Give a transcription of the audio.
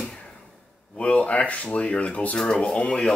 will actually, or the Goal Zero will only